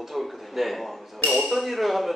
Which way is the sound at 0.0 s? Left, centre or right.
Centre.